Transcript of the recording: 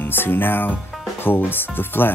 Who now holds the flag.